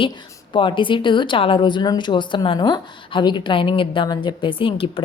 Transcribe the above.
పాటీ seat చాలా రోజుల నుండి చూస్తున్నాను, హవికి ట్రైనింగ్ ఇద్దామని చెప్పేసి. ఇంక ఇప్పుడు.